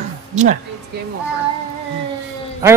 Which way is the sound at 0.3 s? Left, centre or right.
Right.